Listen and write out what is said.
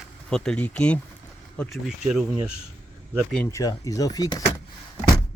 Foteliki. Oczywiście również zapięcia Isofix.